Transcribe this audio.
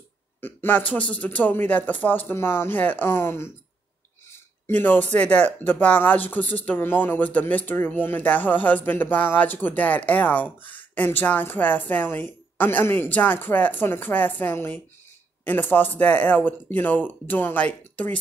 My twin sister told me that the foster mom had, you know, said that the biological sister Ramona was the mystery woman, that her husband, the biological dad Al, and John Kraft family, I mean John Kraft from the Kraft family, and the foster dad Al with, you know, doing like 3